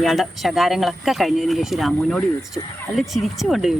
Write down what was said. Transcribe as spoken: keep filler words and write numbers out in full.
ഇയാളുടെ ശകാരങ്ങളൊക്കെ കഴിഞ്ഞതിന് ശേഷം രാമുവിനോട് ചോദിച്ചു, അല്ല ചിരിച്ചുകൊണ്ട്.